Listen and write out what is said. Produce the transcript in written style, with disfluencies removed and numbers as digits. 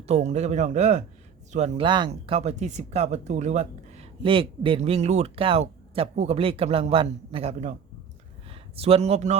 รงๆเด้อครับพี่น้องเด้อส่วนล่างเข้าไปที่ 19 ประตูหรือว่า เลขเด่นวิ่งลูด 9 จับคู่กับเลขกำลังวันนะครับพี่น้อง ส่วนงบน้อย